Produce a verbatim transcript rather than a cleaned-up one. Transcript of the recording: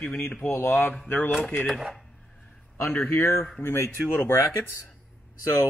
We need to pull a log. They're located under here. We made two little brackets. So